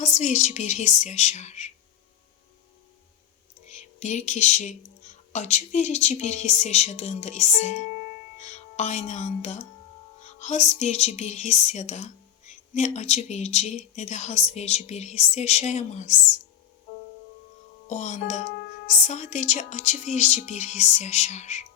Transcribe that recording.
Haz verici bir his yaşar. Bir kişi acı verici bir his yaşadığında ise aynı anda haz verici bir his ya da ne acı verici ne de haz verici bir his yaşayamaz. O anda sadece acı verici bir his yaşar.